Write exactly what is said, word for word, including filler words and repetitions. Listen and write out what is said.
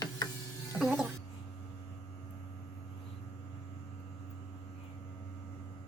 கொஞ்சம் ஊற்றிக்கலாம்.